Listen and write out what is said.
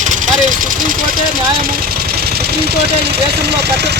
మరి సుప్రీంకోర్టే న్యాయము, సుప్రీంకోర్టే ఈ దేశంలో ప్రతి ఒక్క